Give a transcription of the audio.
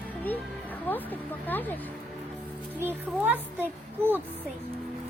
Твій хвостик покажеш? Твій хвостик куций.